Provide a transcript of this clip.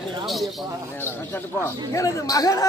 எனது மகனா.